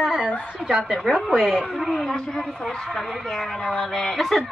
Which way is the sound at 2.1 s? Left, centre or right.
Centre.